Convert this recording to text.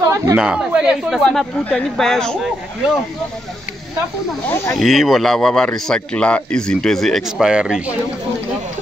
Na. BaseMaputo angithi bayasho. Yibo labo aba-recycla izinto ezi-expirile.